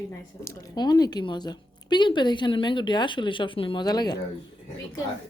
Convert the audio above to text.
অনেকই মজা। পিকেন পেরে এখানে ম্যাঙ্গোটি আসলে সবসময় মজা লাগে।